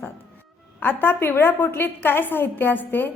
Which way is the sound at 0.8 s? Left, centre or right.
Left.